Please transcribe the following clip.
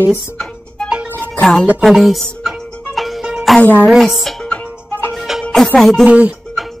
Call the police. IRS. FID.